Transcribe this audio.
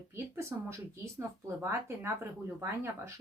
Підписом можуть дійсно впливати на врегулювання вашої.